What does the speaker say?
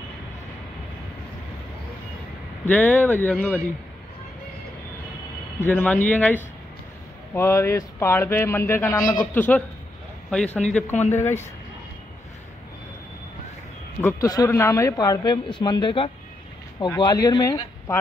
जय बजरंगबली। जय हनुमान जी हैं गाइस। और इस पहाड़ पे मंदिर का नाम है गुप्तेश्वर और ये शनिदेव का मंदिर है गाइस। गुप्तेश्वर नाम है ये पहाड़ पे इस मंदिर का, और ग्वालियर में है। पहाड़।